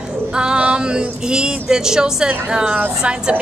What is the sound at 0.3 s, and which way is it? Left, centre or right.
Speech, centre.